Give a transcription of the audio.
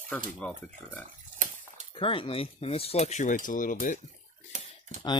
Perfect voltage for that. Currently, and this fluctuates a little bit, I